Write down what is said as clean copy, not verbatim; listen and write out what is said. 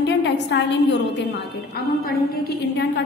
Indian textile in European market. अब हम पढ़ेंगे कि इंडियन का